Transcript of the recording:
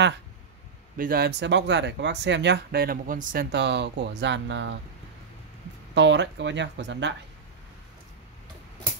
Bây giờ em sẽ bóc ra để các bác xem nhá. Đây là một con center của dàn to đấy các bác nhá, của dàn đại.